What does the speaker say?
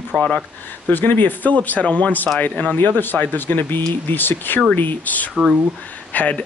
Product. There's going to be a Phillips head on one side, and on the other side there's going to be the security screw head.